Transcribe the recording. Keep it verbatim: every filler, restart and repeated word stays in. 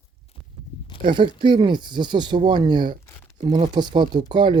Ефективність застосування монофосфату калію.